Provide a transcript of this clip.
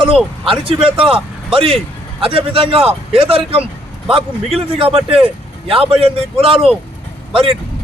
అణిచివేత మరి అదేవిధంగా పేదరికం మాకు మిగిలింది కాబట్టి 58 కులాలు మరి.